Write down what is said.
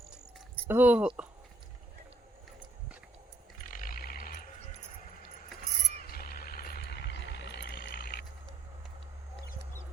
हो हो.